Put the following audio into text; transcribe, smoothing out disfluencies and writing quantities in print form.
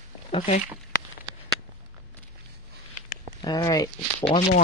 Okay. All right, four more.